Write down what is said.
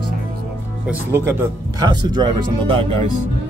Let's look at the passive drivers on the back, guys.